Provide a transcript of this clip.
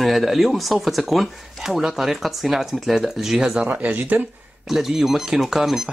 هذا اليوم سوف تكون حول طريقة صناعة مثل هذا الجهاز الرائع جدا الذي يمكنك من.